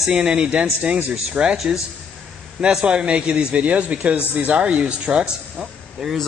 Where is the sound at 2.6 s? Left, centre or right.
Right.